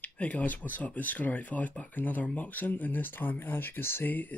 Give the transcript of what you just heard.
Hey guys, what's up? It's Scott85 back with another unboxing, and this time, as you can see,